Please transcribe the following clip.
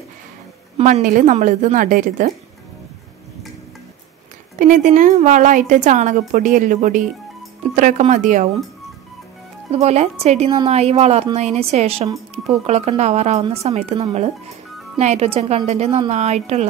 മണ്ണിൽ നമ്മളിത് നടരുത്. പിന്നെ ഇതിന് വളമായിട്ട് ചാണകപ്പൊടി, എല്ലുപൊടി ഇത്രയൊക്കെ മതിയാവും. അതുപോലെ ചെടി നന്നായി വളർന്നതിന് ശേഷം പൂക്കളൊക്കെ ഉണ്ടാവാറാവുന്ന സമയത്ത് നമ്മൾ നൈട്രജൻ കണ്ടൻറ്റ് നന്നായിട്ടുള്ള